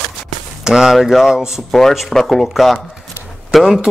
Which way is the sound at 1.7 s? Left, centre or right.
Centre.